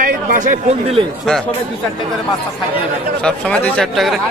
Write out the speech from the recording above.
বাসায় ফোন দিলে সবসময় 2-4টা করে বাচ্চা থাকবে। সবসময় 2-4টা করে।